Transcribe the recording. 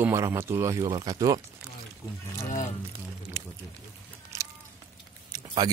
Warahmatullahi wabarakatuh. Pagi.